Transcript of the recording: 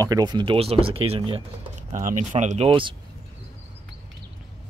It all from the doors, as long as the keys are in front of the doors.